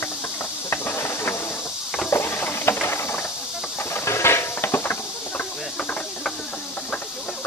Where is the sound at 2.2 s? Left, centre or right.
Left.